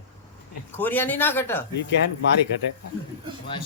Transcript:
ખોરિયાની ના ઘટે. એ કહે ને મારી ઘટે.